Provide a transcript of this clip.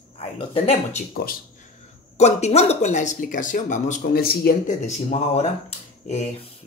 Ahí lo tenemos, chicos. Continuando con la explicación, vamos con el siguiente. Decimos ahora.